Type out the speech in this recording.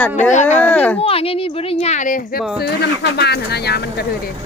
เด้อ ม่วงไงนี่บ่ได้ยาเด้แบบซื้อนำชาวบ้านหั่นนะยามันกระเทยเด้